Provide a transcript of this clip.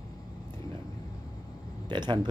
แต่ท่าน